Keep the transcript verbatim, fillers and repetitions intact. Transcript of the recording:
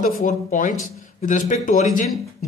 The four points with respect to origin.